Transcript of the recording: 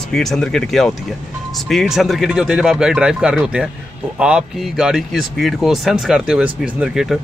Speed sensor kit क्या होती है? Speed sensor kit ये होती है जब आप गाड़ी ड्राइव कर रहे होते हैं तो आपकी गाड़ी की स्पीड को सेंस करते हुए speed sensor kit.